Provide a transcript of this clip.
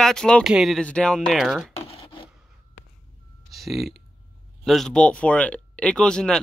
That's located is down there. See, there's the bolt for it. It goes in that